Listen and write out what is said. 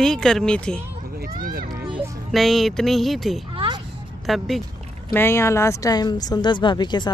भी गर्मी थी। इतनी गर्मी नहीं, इतनी ही थी तब भी। मैं यहाँ लास्ट टाइम सुंदस भाभी के साथ।